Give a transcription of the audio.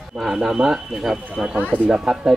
มหานามะนะครับของกบิลพัสได้